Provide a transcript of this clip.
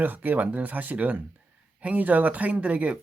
갖게 만드는 사실은 행위자가 타인들에게